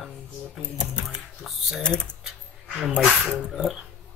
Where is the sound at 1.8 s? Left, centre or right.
Centre.